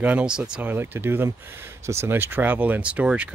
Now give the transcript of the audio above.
Gunnels. That's how I like to do them. So it's a nice travel and storage.